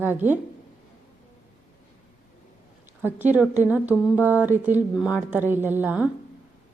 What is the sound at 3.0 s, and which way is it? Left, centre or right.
A woman's voice, centre.